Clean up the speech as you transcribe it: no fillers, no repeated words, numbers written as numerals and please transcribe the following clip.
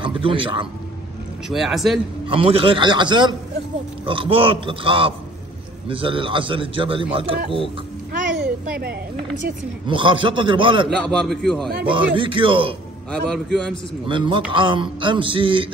بدون شحم. شوية عسل. حمودي خليك عليه عسل؟ اخبط. اخبط لا تخاف. نزل العسل الجبلي مال كركوك. هاي الطيبة نسيت اسمها. مو خاف شطه، دير بالك. لا باربيكيو هاي. باربيكيو. هاي باربيكيو أمس اسمه. من مطعم أمسي.